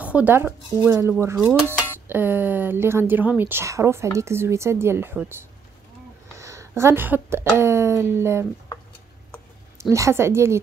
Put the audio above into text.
الخضر والروز اللي غنديرهم يتشحروا في هذيك الزويته ديال الحوت. غنحط الحساء ديالي.